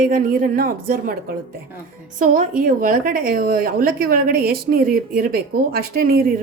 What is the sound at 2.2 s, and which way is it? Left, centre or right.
A woman's voice, right.